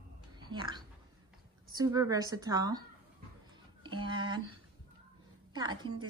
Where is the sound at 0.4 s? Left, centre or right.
Centre.